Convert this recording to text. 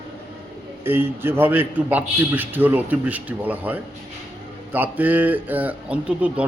এই যেভাবে একটু বাড়তি বৃষ্টি হলো, অতিবৃষ্টি বলা হয়, তাতে অন্তত 10।